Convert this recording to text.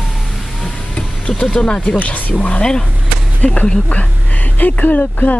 Tutto automatico c'è Simona, vero? Eccolo qua, eccolo qua.